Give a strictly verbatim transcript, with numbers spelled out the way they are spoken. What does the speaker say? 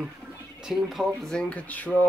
Team Pulp is in control.